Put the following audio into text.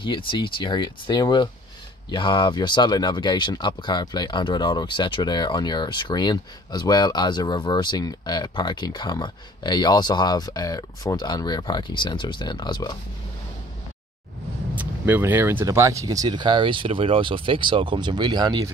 Heated seats, you have your steering wheel, you have your satellite navigation, Apple CarPlay, Android Auto, etc. there on your screen, as well as a reversing parking camera. You also have front and rear parking sensors then as well. Moving here into the back, you can see the car is fitted with ISOFIX, so it comes in really handy if you're